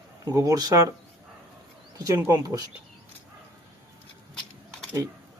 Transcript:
গোবর সার, kitchen compost. এই।